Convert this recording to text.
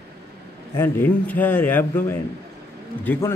And entire abdomen, যে কোনো।